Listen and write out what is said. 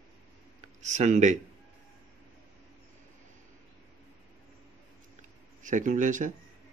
Sunday. Second place है।